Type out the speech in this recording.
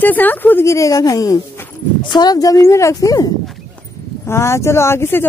से हाँ, खुद गिरेगा कहीं। सरफ जमीन में रख फिर। हाँ चलो आगे से।